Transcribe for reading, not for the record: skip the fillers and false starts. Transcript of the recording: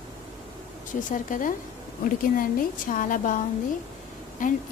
చూసారు కదా, ఉడికిందండి, చాలా బాగుంది. అండ్.